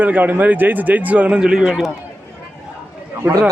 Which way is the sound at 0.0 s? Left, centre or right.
Right.